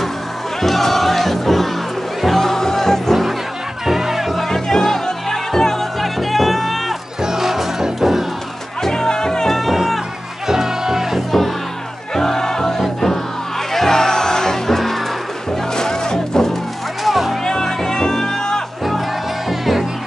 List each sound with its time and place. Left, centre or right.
0.6 s music: centre
3.8 s music: centre
4.5 s music: left
5.9 s music: centre
7.2 s music: centre
8.8 s music: left
9.5 s music: centre
10.5 s music: centre
11.1 s music: centre
12.2 s music: centre
17.0 s music: centre
17.5 s music: centre
19.6 s music: centre